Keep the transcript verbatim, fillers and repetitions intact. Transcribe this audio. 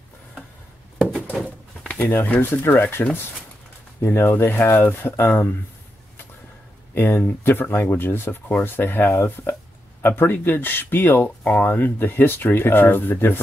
You know, here's the directions. You know, they have, um, in different languages, of course, they have a pretty good spiel on the history of the different.